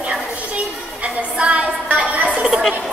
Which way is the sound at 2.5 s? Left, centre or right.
Centre.